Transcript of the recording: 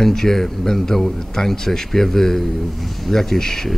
Będą tańce, śpiewy, jakieś.